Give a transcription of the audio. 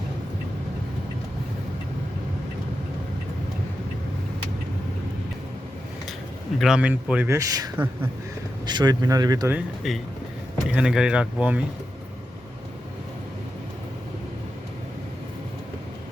গ্রামীণ পরিবেশ, শহীদ মিনারের ভিতরে এই এখানে গাড়ি রাখবো আমি।